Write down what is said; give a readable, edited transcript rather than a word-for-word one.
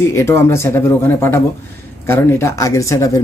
এটাও আমরা সেট আপের ওখানে পাঠাবো, কারণ এটা আগের সেট আপের।